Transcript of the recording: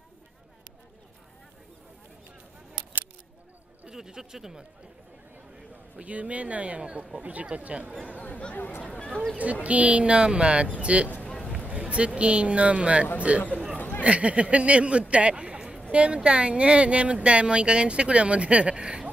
ちょっと待って。有名なんやわ、ここ、藤子ちゃん。月の松。月の松。眠たい。眠たいね。眠たい。もういい加減にしてくれ、もう。